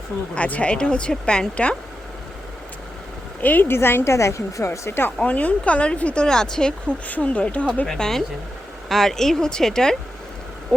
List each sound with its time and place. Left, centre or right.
0.3 s a woman's voice: left
3.4 s a woman's voice: left
5.2 s speech: left
7.9 s a woman's voice: centre